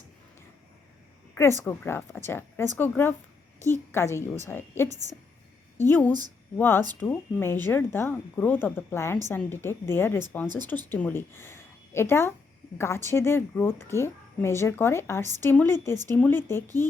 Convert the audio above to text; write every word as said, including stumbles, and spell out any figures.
Crescograph. আচ্ছা, crescograph কী কাজে use হয়? Its use was to measure the growth of the plants and detect their responses to stimuli. এটা গাছেদের গ্রোথকে measure করে আর স্টিমুলিতে স্টিমুলিতে কি।